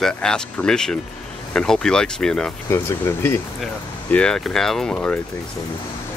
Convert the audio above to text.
To ask permission and hope he likes me enough. What's it gonna be? Yeah. Yeah, I can have them? All right, thanks, homie.